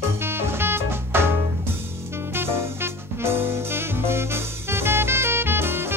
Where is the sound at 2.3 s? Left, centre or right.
Right.